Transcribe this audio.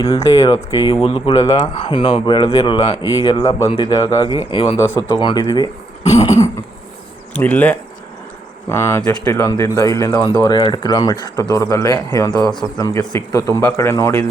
ಇಲ್ಲದೆ ಇರೋದಕ್ಕೆ ಈ ಹುಲ್ಲುಗಳೆಲ್ಲ ಇನ್ನೂ ಬೆಳೆದಿರಲ್ಲ, ಈಗೆಲ್ಲ ಬಂದಿದೆ. ಹಾಗಾಗಿ ಈ ಒಂದು ಹಸು ತೊಗೊಂಡಿದ್ದೀವಿ. ಇಲ್ಲೇ ಜಸ್ಟ್ ಇಲ್ಲಿಂದ 1.5-2 ಕಿಲೋಮೀಟ್ರಷ್ಟು ದೂರದಲ್ಲೇ ಈ ಒಂದು ಹಸು ನಮಗೆ ಸಿಕ್ತು. ತುಂಬ ಕಡೆ ನೋಡಿದ್ವಿ.